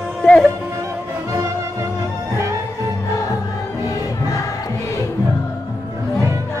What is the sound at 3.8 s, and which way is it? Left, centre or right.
Music, left.